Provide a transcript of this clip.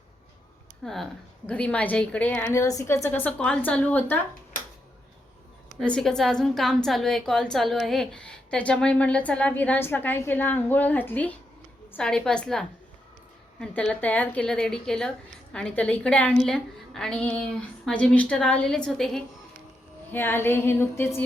हां, घरी माझ्या इकडे. आणि रसिकाचं कसं कॉल चालू होता, रसिकाचं अजून काम चालू आहे, कॉल चालू आहे, त्याच्यामुळे म्हणलं चला विराजला काय केलं, आंघोळ घातली 5:30ला आणि त्याला तयार केलं, रेडी केलं आणि त्याला इकडे आणलं. आणि माझे मिस्टर आलेलेच होते, हे हे आले, हे नुकतेच.